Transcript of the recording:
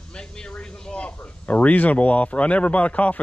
Make me a reasonable offer. A reasonable offer. I never bought a coffin.